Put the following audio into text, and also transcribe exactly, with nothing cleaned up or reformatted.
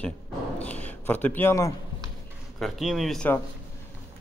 Фортепиано, картины висят.